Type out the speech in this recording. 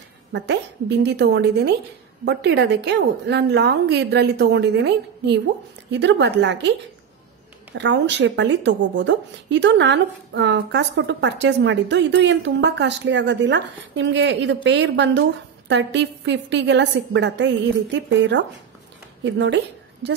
ಮತ್ತೆ ಬಿಂದಿ ತೊಗೊಂಡಿದ್ದೀನಿ. ಬೊಟ್ಟಿಡೋದಕ್ಕೆ ನಾನು ಲಾಂಗ್ ಇದರಲ್ಲಿ ತೊಗೊಂಡಿದ್ದೀನಿ. ನೀವು ಇದ್ರ ಬದಲಾಗಿ ರೌಂಡ್ ಶೇಪಲ್ಲಿ ತಗೋಬೋದು. ಇದು ನಾನು ಕಾಸು ಕೊಟ್ಟು ಪರ್ಚೇಸ್ ಮಾಡಿದ್ದು. ಇದು ಏನು ತುಂಬ ಕಾಸ್ಟ್ಲಿ ಆಗೋದಿಲ್ಲ ನಿಮಗೆ. ಇದು ಪೇರ್ ಬಂದು 30-50ಗೆಲ್ಲ ಸಿಕ್ಬಿಡತ್ತೆ ಈ ರೀತಿ ಪೇರು. ಇದು ನೋಡಿ.